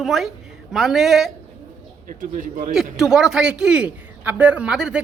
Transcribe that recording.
সময় মানে একটু বেশি বড়। একটু বড় থাকে কি আপনার মাদির থেকে।